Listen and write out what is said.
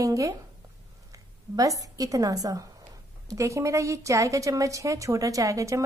लेंगे, बस इतना सा। देखिए मेरा ये चाय का चम्मच है, छोटा चाय का चम्मच।